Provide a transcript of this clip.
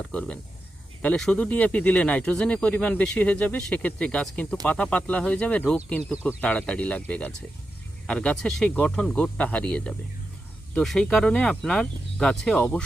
করবেন। তাহলে শুধু ডিএপি দিলে নাইট্রোজেনের পরিমাণ বেশি হয়ে যাবে, সেক্ষেত্রে গাছ কিন্তু পাতা পাতলা হয়ে যাবে, রোগ কিন্তু খুব তাড়াতাড়ি লাগবে গাছে, আর গাছের সেই গঠন গোটটা হারিয়ে যাবে। তো সেই কারণে আপনার গাছে অবশ্যই।